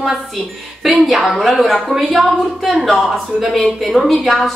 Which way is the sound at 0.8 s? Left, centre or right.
Centre.